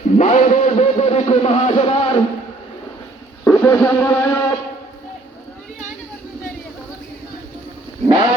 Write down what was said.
বাংলাদেশ বৌদ্ধ ভিক্ষু মহাসভার উপসংঘনায়ক।